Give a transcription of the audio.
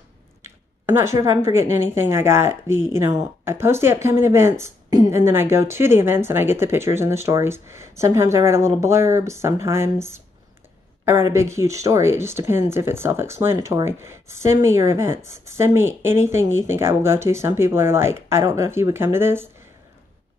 I'm not sure if I'm forgetting anything. I got the, you know, I post the upcoming events and then I go to the events and I get the pictures and the stories. Sometimes I write a little blurb. Sometimes I write a big, huge story. It just depends if it's self-explanatory. Send me your events. Send me anything you think I will go to. Some people are like, I don't know if you would come to this.